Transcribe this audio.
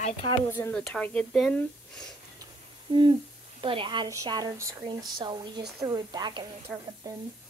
iPad was in the Target bin, but it had a shattered screen, so we just threw it back in the Target bin.